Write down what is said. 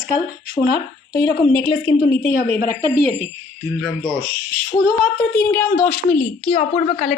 আজকাল সোনার, তো এরকম নেকলেস কিন্তু নিতেই হবে এবার একটা বিয়েতে। 3 গ্রাম 10। শুধুমাত্র 3 গ্রাম 10 মিলি, কি অপূর্ব কালেকশন।